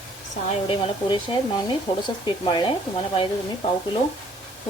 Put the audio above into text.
6 एवढे मला पुरेसे आहेत, म्हणून मी थोडंसंच पीठ मळलं आहे. तुम्हाला पाहिजे तुम्ही पाव किलो.